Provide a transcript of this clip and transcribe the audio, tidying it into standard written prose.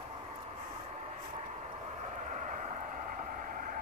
(no speech)